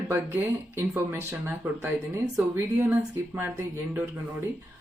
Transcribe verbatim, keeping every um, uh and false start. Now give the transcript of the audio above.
ಬಗ್ಗೆ ಇನ್ಫಾರ್ಮೇಶನ್ ಕೊಡ್ತಾ ಇದ್ದೀನಿ. ಸೊ ವಿಡಿಯೋನ ಸ್ಕಿಪ್ ಮಾಡದೆ ಎಂಡ್ವರೆಗೂ ನೋಡಿ.